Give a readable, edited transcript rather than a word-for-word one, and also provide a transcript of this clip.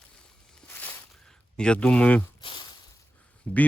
Я думаю,